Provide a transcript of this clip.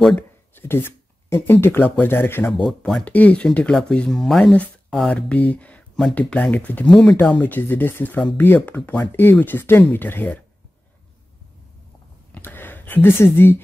So it is in anticlockwise direction about point A. So anticlockwise minus RB, multiplying it with the moment arm, which is the distance from B up to point A, which is 10 meter here. So this is the